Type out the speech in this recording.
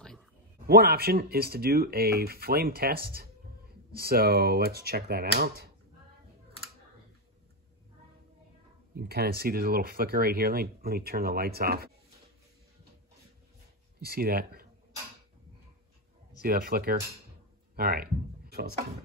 One option is to do a flame test. So let's check that out. You can kind of see there's a little flicker right here. Let me turn the lights off. You see that? See that flicker? All right.